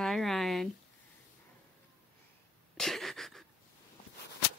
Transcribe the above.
Bye, Ryan.